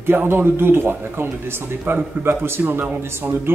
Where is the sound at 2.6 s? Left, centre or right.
Right.